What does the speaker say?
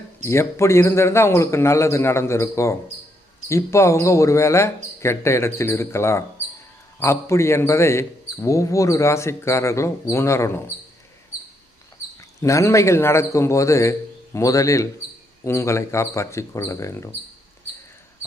எப்படி இருந்திருந்தால் அவங்களுக்கு நல்லது நடந்திருக்கும், இப்போ அவங்க ஒருவேளை கெட்ட இடத்தில் இருக்கலாம் அப்படி என்பதை ஒவ்வொரு ராசிக்காரர்களும் உணரணும். நன்மைகள் நடக்கும்போது முதலில் உங்களை காப்பாற்றிக் கொள்ள வேண்டும்.